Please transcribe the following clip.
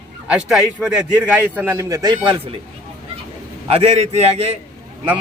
ಅಷ್ಟ ಐಶ್ವರ್ಯ ದೀರ್ಘಾಯುಸ್ಸನ್ನು ನಿಮಗೆ ದಯಪಾಲಿಸಲಿ. ಅದೇ ರೀತಿಯಾಗಿ ನಮ್ಮ.